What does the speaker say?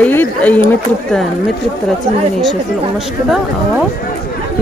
اي متر ب30 جنيه. شايفين القماش كده اهو.